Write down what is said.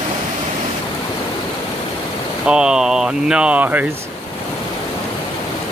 Oh no.